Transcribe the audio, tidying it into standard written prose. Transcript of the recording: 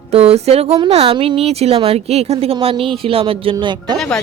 তো সেরকম না আমি নিয়েছিলাম আর কি, এখান থেকে মা নিয়েছিল আমার জন্য একটা।